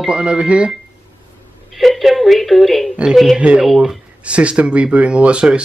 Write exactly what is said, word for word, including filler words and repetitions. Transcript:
Button over here. System rebooting. And you can hear all system rebooting, all that. So it's